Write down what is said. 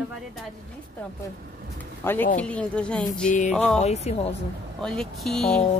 Variedade de estampa. Olha que lindo, gente. Verde. Ó. Olha esse rosa. Olha aqui. Rosa.